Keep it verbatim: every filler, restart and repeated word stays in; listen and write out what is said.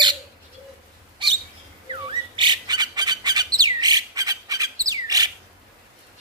(no speech)